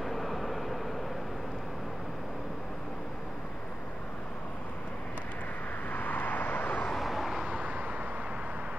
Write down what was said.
(no speech)